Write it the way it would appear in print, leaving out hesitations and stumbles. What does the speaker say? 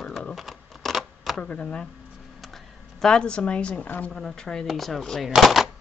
A little crooked in there. That is amazing. I'm gonna try these out later.